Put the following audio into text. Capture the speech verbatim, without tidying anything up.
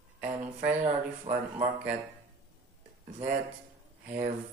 And very relevant market that have.